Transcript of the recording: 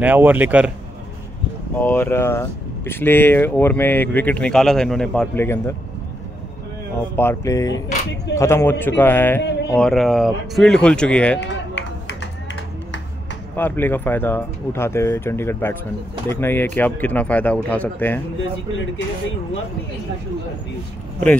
नया ओवर लेकर, और पिछले ओवर में एक विकेट निकाला था इन्होंने पावर प्ले के अंदर, और पावर प्ले ख़त्म हो चुका है और फील्ड खुल चुकी है। पावर प्ले का फ़ायदा उठाते हुए चंडीगढ़ बैट्समैन, देखना ही है कि अब कितना फ़ायदा उठा सकते हैं। प्रिंस।